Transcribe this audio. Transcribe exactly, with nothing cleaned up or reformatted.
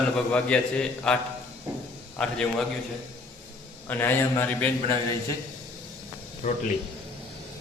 લગભગ વાગ્યા છે આઠ, આઠ જેવું વાગ્યું છે અને અહીંયા મારી બેન બનાવી રહી છે રોટલી.